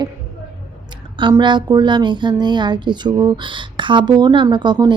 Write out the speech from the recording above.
আমরা করলাম এখানে আর কিছু খাবো না, আমরা কখন।